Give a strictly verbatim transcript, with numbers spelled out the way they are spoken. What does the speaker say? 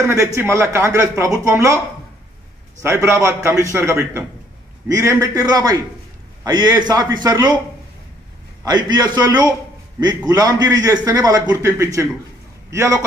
తెచ్చి మళ్ళా కాంగ్రెస్ ప్రభుత్వంలో సైబరాబాద్ కమిషనర్ గా పెట్టినాం. మీరేం పెట్టిర్రా బాయ్? ఐఏఎస్ ఆఫీసర్లు, ఐపీఎస్ వాళ్ళు మీ గులాంగిరి చేస్తేనే వాళ్ళకి గుర్తింపు ఇచ్చిండ్రు. ఇవాళ.